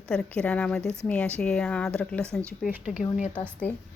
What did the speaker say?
तर किराणामध्येच मी अशी अद्रक लसूणची पेस्ट घेऊन येत असते.